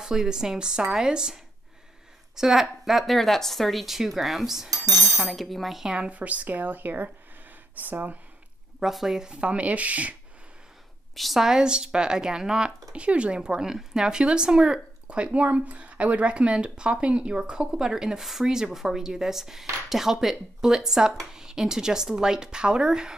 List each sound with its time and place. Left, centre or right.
0.0 s speech: centre
4.9 s speech: right
5.2 s speech: centre
5.9 s speech: right
8.7 s speech: centre
9.3 s speech: right
11.1 s speech: centre